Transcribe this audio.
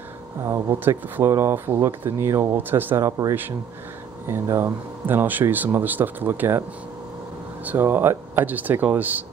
We'll take the float off, we'll look at the needle, we'll test that operation, and then I'll show you some other stuff to look at. So I just take all this